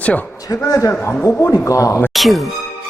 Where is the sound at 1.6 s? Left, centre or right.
Left.